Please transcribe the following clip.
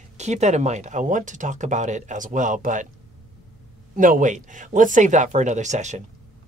Keep that in mind. I want to talk about it as well, but no, wait, let's save that for another session.